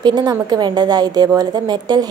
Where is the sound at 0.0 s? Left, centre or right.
Centre.